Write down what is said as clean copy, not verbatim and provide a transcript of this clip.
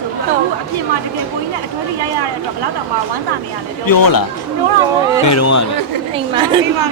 ဟုတ်အပြင်မှာတကယ်ကိုကြီးနဲ့အတွဲလေးရိုက်ရတဲ့အတွက်ဘယ်လောက်တောင်မှဝမ်းသာနေရလဲပြော ပြောလား။ ပြောတော့ ဘယ်တော့ကလဲ။ အိမ်မှာ။ အိမ်မှာ။